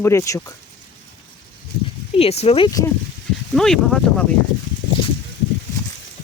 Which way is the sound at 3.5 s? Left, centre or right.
Centre.